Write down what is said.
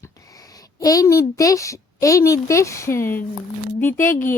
এই নির্দেশ দিতে গিয়ে।